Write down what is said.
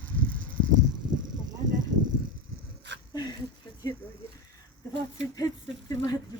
У мене тоді 25 сантиметрів.